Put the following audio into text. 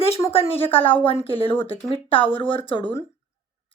देशमुखांनी जे काल आव्हान केलेलं होतं की मी टावरवर चढून.